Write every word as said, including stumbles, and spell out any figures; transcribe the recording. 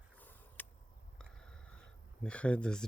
Нехай дозріє.